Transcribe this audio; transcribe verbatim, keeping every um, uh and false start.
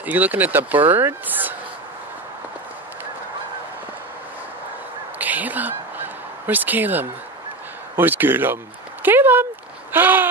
Are you looking at the birds? Caleb. Where's Caleb? Where's Caleb? Caleb!